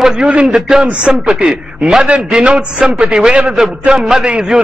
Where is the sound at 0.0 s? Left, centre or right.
Centre.